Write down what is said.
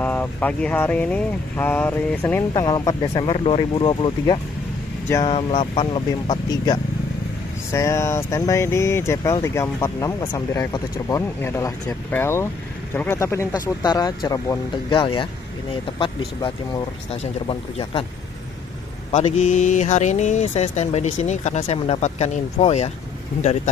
Pagi hari ini, hari Senin tanggal 4 Desember 2023, jam 8.43. Saya standby di JPL 346 Kosambi Raya Kota Cirebon. Ini adalah JPL Jalur Kereta Api Lintas Utara Cirebon Tegal ya. Ini tepat di sebelah timur stasiun Cirebon Prujakan. Pagi hari ini saya standby di sini karena saya mendapatkan info ya dari